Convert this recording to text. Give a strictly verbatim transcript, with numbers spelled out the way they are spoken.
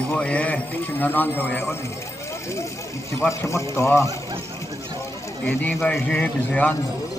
Go e chinanando e oni. Itibatsimottoa. Eniga je bizean.